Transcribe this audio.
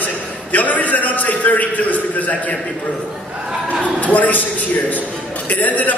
The only reason I don't say 32 is because I can't be proven. 26 years. It ended up.